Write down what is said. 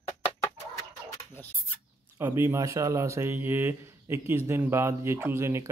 अभी माशाअल्लाह से ये 21 दिन बाद ये चूज़े निकल।